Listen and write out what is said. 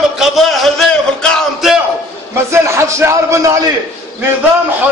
القضاء هذايا في القاعة نتاعو مازال حد شعار بن علي نظام.